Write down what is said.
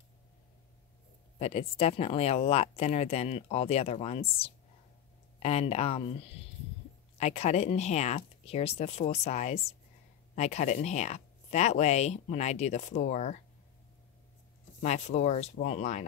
But it's definitely a lot thinner than all the other ones. And I cut it in half. Here's the full size. I cut it in half. That way, when I do the floor, my floors won't line up.